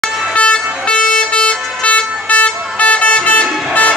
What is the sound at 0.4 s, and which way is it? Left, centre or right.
Vehicle, left.